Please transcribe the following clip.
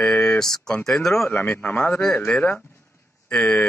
Es Contendro, la misma madre, Lera.